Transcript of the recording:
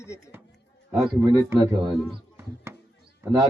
8 minute ના થવાની. અને આ.